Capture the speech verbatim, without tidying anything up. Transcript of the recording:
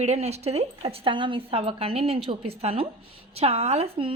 Video నెక్స్ట్ది ఖచ్చితంగా miss అవ్వకండి, నేను చూపిస్తాను. చాలా.